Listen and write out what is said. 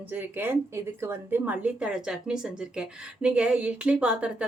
செஞ்சுருக்கேன். இதுக்கு வந்து மல்லித்தழை சட்னி செஞ்சுருக்கேன். நீங்கள் இட்லி பாத்திரத்தில்.